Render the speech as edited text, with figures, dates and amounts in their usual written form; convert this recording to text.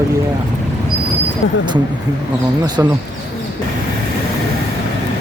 Yeah. Angas ano.